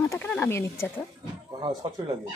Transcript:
মাথা কেন নামিয়ে নিচ্ছে তো? হ্যাঁ, স্বচ্ছ লাগে।